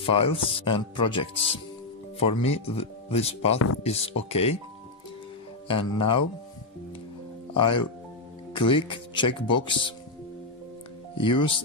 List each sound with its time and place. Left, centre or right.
0.1 s speech: centre
3.5 s speech: left
3.8 s speech: centre
5.7 s speech: centre
7.5 s speech: centre
11.1 s speech: centre